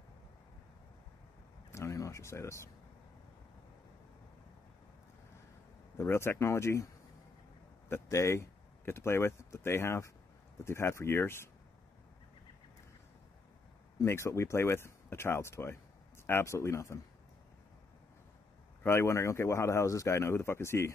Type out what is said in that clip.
I don't even know how I should say this. The real technology that they get to play with, that they have, that they've had for years, makes what we play with a child's toy. Absolutely nothing. Probably wondering, okay, well, how the hell does this guy know? Who the fuck is he?